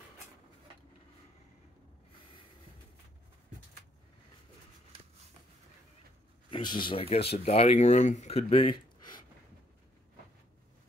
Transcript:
This is, I guess, a dining room, could be.